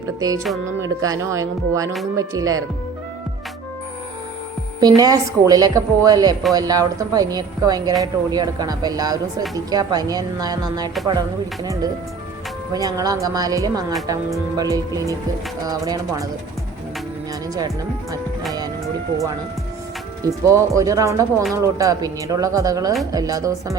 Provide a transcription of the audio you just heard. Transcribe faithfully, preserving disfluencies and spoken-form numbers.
പ്രത്യേകിച്ച് ഒന്നും എടുക്കാനോ എങ്ങും പോകാനോ ഒന്നും പറ്റിയില്ലായിരുന്നു. പിന്നെ സ്കൂളിലൊക്കെ പോവല്ലേ, ഇപ്പോൾ എല്ലായിടത്തും പനിയൊക്കെ ഭയങ്കരമായിട്ട് ഓടി നടക്കണം. അപ്പോൾ എല്ലാവരും ശ്രദ്ധിക്കുക, പനി നന്നായിട്ട് പടർന്നു പിടിക്കുന്നുണ്ട്. അപ്പോൾ ഞങ്ങൾ അങ്കമാലിയിൽ മങ്ങാട്ടമ്പള്ളി ക്ലിനിക്ക് അവിടെയാണ് പോണത്. ഞാനും ചേട്ടനും അയാനും കൂടി പോവാണ്. ഇപ്പോൾ ഒരു റൗണ്ടേ പോകുന്നുള്ളൂ കേട്ടോ. പിന്നീടുള്ള കഥകൾ എല്ലാ ദിവസവും.